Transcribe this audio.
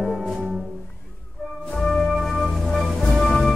(no speech)